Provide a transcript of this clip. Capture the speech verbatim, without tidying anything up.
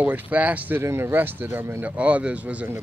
Faster than the rest of them, and the others was in the